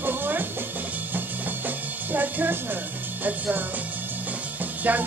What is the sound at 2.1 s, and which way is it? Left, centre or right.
Music, right.